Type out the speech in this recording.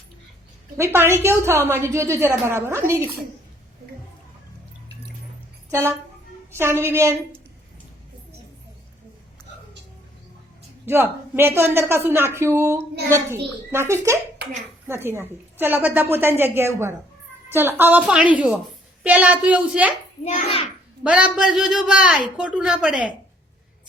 ભાઈ, પાણી કેવું થવા માંડ્યું જોજો જરા બરાબર. હા, નિરીક્ષણ. ચલો શાનવીબેન, જો મેં તો અંદર કશું નાખ્યું નથી. નાખ્યું છે કે નથી નાખ્યું? ચલો, બધા પોતાની જગ્યાએ ઉભા રહો. ચલો, આવા પાણી જુઓ. પેલા હતું એવું છે? બરાબર જોજો ભાઈ, ખોટું ના પડે.